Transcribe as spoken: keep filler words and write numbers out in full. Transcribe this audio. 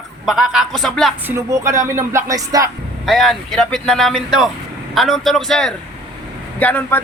Baka kako sa black, sinubukan namin ng black na stock. Ayan, kinapit na namin to. Anong tunog, sir? Ganon pa.